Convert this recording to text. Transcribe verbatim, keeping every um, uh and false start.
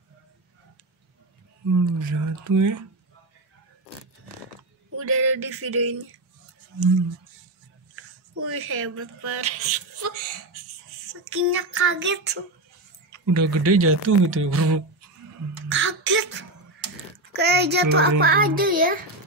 Hmm, jatuh ya. Udah ada di videonya. Hmm. Wih, hebat banget. Sakingnya kaget tuh. Udah gede jatuh gitu ya. Kaget. Kayak jatuh apa aja ya.